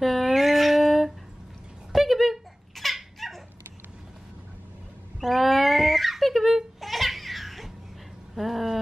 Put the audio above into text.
Peekaboo. Peekaboo.